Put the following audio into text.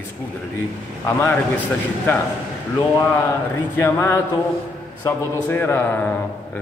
Discutere, di amare questa città. Lo ha richiamato sabato sera.